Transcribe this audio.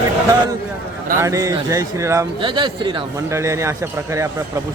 विठ्ठल आणि जय श्रीराम. जय जय श्रीराम. मंडळी, आणि अशा प्रकारे आपला प्रभू.